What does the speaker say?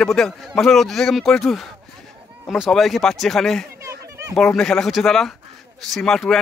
মাসের রোদ দিকে মুখ করে একটু আমরা সবাইকে পাচ্ছি এখানে বরফ নিয়ে খেলা করছে তারা। সীমা ট্যুর।